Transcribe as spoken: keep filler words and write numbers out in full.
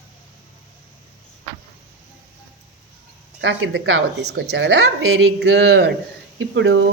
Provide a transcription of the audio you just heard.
కా కింద కావ తీసుకొచ్చా కదా, వెరీ గుడ్. ఇప్పుడు.